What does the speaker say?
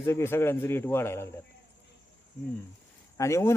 बी सगळ्यांचं रेट वाढायला लागल्यात. आणि ऊन.